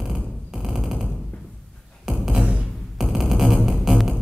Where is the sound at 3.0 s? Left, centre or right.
Centre.